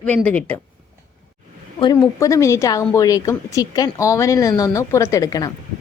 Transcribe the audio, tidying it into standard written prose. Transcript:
വെന്ത് കിട്ടും. ഒരു 30 മിനിറ്റ് ആകുമ്പോഴേക്കും ചിക്കൻ ഓവനിൽ നിന്നൊന്ന് പുറത്തെടുക്കണം.